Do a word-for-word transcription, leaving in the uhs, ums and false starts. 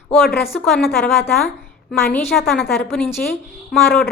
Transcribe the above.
ఓ dress కొన్న తర్వాత మనీషా తన తరపు నుంచి మరో.